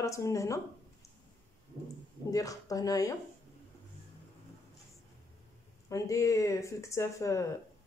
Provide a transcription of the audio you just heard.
من هنا ندير خط هنايا، عندي في الكتاف.